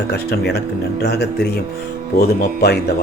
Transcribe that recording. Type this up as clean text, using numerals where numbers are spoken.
கஷ்டம் எனக்கு நன்றாக தெரியும். போதுமப்பா, இந்த